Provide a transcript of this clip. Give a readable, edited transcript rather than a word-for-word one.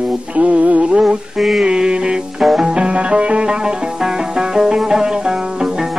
طور سينك.